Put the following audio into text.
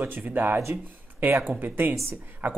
Atividade é a competência. A